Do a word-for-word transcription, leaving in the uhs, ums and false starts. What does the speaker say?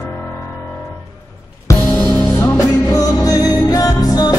Some people think I'm some.